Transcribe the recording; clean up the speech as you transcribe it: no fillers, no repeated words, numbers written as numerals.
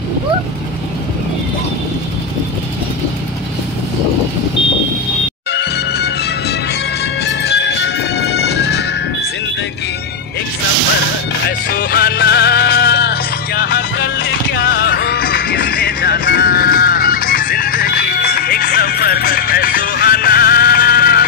जिंदगी एक सफर है सुहाना, यहाँ कल क्या हो किसने जाना। जिंदगी एक सफर है सुहाना।